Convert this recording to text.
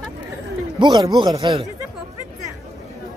بغر بغر خير.